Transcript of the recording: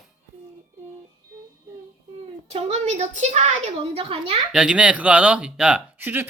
정건미 너 치사하게 먼저 가냐? 야, 니네 그거 알아? 야, 휴즈.